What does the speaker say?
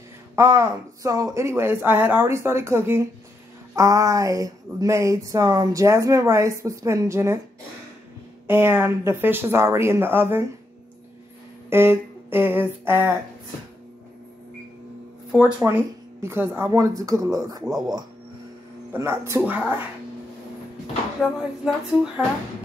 So anyways, I had already started cooking. I made some jasmine rice with spinach in it. And the fish is already in the oven. It is at 420 because I wanted to cook a little slower, but not too high. It's not too high.